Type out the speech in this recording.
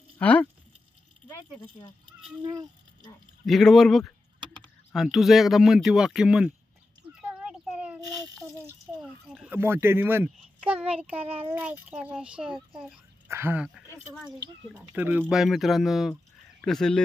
हा. जायचं का शिवा? नाही. इकडं वर बघ आणि तुझं एकदा म्हण ती वाक्य म्हण. कमेंट करा, लाईक करा, शेअर करा. मोठ्यानी म्हण. कमेंट करा, लाईक करा, शेअर करा. हा. केस मागे घे की बाळ. तर बाय मित्रांनो, कसं लय.